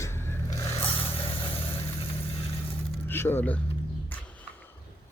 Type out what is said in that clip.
Şöyle.